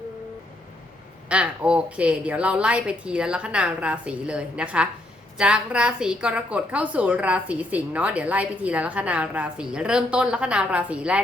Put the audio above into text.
อ่ะโอเค เดี๋ยวเราไล่ไปทีละลัคนาราศีเลยนะคะ จากราศีกรกฎเข้าสู่ราศีสิงห์เนาะเดี๋ยวไล่ไปทีละลัคนาราศีเริ่มต้นลัคนาราศีแรก